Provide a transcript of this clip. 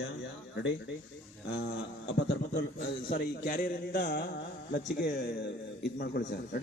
Ready? ಅಪ್ಪ thermocol sir, ಈ carrier ಇಂದ ಕ್ಲಚ್ಗೆ ಇದು ಮಾಡ್ಕೊಳ್ಳಿ ಸರ್. ರೆಡಿ.